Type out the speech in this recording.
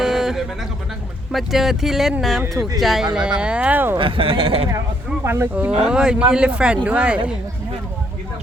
มาเจอที่เล่นน้ำถูกใจแล้ว ทั้งวันเลย โอ้ยมี elephant ด้วย